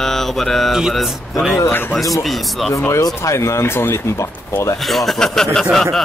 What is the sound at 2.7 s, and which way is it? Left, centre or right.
Speech, left.